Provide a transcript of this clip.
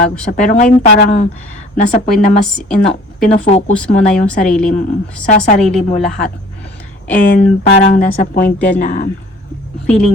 Siya. Pero ngayon parang nasa point na mas pinofocus mo na yung sarili mo, sa sarili mo lahat. And parang nasa point din na feeling